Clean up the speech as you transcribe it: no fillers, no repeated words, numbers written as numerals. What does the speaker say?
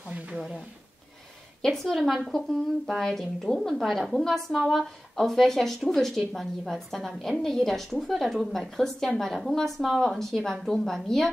Kommen würde. Jetzt würde man gucken bei dem Dom und bei der Hungersmauer, auf welcher Stufe steht man jeweils. Dann am Ende jeder Stufe, da drüben bei Christian bei der Hungersmauer und hier beim Dom bei mir.